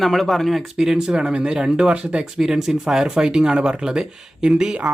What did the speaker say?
നമ്മൾ പറഞ്ഞു എക്സ്പീരിയൻസ് വേണമെന്ന്. 2 വർഷത്തെ experience in fire fighting ആണ് പറഞ്ഞിട്ടുള്ളത്. In the